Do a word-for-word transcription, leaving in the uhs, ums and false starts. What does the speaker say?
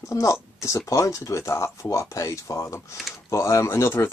I'm not disappointed with that for what I paid for them. But um, another of